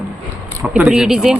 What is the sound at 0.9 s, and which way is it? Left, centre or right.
Speech, centre.